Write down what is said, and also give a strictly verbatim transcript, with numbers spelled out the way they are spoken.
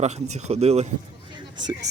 Раханці ходили.